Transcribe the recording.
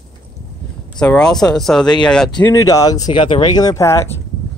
So we're also, I got two new dogs. You got the regular pack.